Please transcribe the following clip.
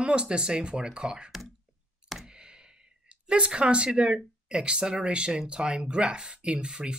Almost the same for a car. Let's consider acceleration time graph in free.